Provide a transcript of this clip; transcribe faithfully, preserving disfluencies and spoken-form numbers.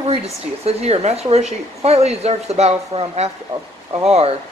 Read this to you. It says here, Master Roshi quietly observes the battle from after afar.